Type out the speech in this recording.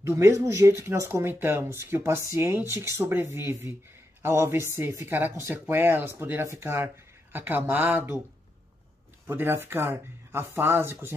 Do mesmo jeito que nós comentamos que o paciente que sobrevive ao AVC ficará com sequelas, poderá ficar acamado, poderá ficar afásico, sem